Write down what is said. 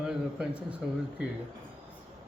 लोकांच्या समोर केलं.